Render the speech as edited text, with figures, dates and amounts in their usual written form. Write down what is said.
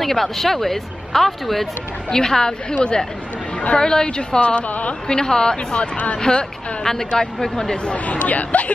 Thing about the show is, afterwards, you have, who was it? Frollo, Jafar, Queen of Hearts, Hook, and the guy from Pocahontas. Yeah.